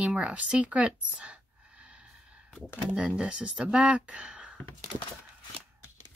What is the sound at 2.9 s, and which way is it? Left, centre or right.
Speech, centre.